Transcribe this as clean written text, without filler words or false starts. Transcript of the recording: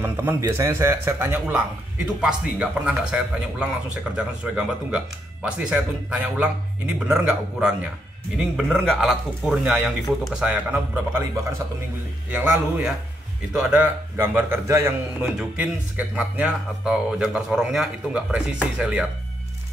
Teman-teman biasanya saya tanya ulang, itu pasti nggak pernah nggak saya tanya ulang langsung saya kerjakan sesuai gambar tuh nggak. Pasti saya tanya ulang, ini bener nggak ukurannya, ini bener nggak alat ukurnya yang difoto ke saya. Karena beberapa kali bahkan satu minggu yang lalu ya, itu ada gambar kerja yang nunjukin sketmatnya atau jangkar sorongnya itu nggak presisi saya lihat.